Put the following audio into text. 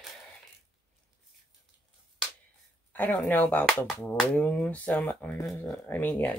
I don't know about the broom so much. I mean, yeah,